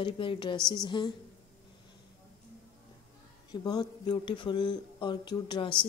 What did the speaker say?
प्यारी प्यारी ड्रेसेस हैं। ये बहुत ब्यूटीफुल और क्यूट ड्रेसेस।